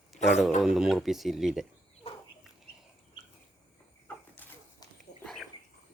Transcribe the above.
ಎರಡು, ಒಂದು ಮೂರು ಪೀಸ್ ಇಲ್ಲಿದೆ.